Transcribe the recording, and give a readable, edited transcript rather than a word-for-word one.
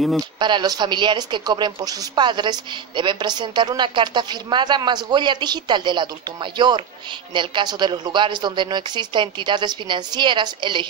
Para los familiares que cobren por sus padres, deben presentar una carta firmada más huella digital del adulto mayor. En el caso de los lugares donde no exista entidades financieras, el